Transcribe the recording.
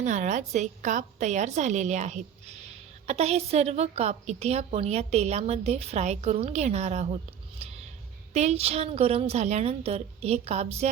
नारळाचे काप तयार झालेले आहेत. आता हे सर्व काप इथे आपण या तेलामध्ये फ्राय करून घेणार आहोत. तेल छान गरम झाल्यानंतर हे काप जे